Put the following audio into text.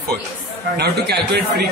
4. Now to calculate free